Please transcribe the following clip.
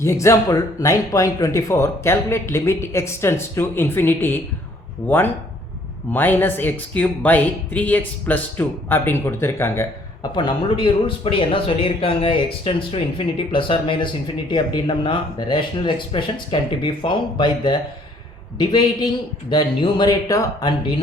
Example 9.24, calculate limit x tends to infinity 1 minus x cube by 3x plus 2 அப்படின்னு கொடுத்துருக்காங்க. அப்போ நம்மளுடைய rules படி என்ன சொல்லியிருக்காங்க? X tends to infinity plus or minus infinity அப்படின்னம்னா, the rational expressions can to be found by the dividing the numerator and.